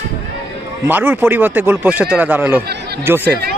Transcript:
মারুর পরিবর্তে গোলপোস্টে তোলা দাঁড়ালো জোসেফ।